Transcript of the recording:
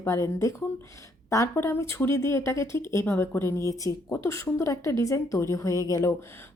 পারেন। দেখুন, তারপরে আমি ছুরি দিয়ে এটাকে ঠিক এইভাবে করে নিয়েছি। কত সুন্দর একটা ডিজাইন তৈরি হয়ে গেল।